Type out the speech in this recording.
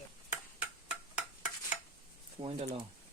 Point.